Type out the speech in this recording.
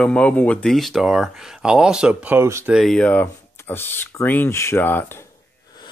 Mobile with D-Star. I'll also post a screenshot.